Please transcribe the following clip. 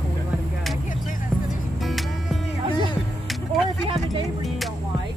We let them go. I kept saying, I said, there's a poop right down there. Go. Or if you have a neighbor you don't like.